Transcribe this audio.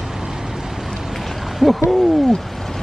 Woohoo!